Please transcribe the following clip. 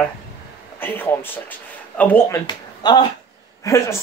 I call him Six. Waltman. Has a